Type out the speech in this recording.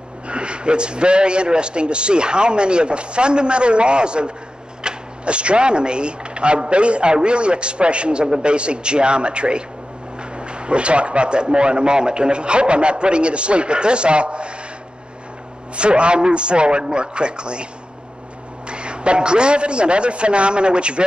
It's very interesting to see how many of the fundamental laws of astronomy are really expressions of the basic geometry. We'll talk about that more in a moment. And I hope I'm not putting you to sleep with this. I'll move forward more quickly. But gravity and other phenomena which vary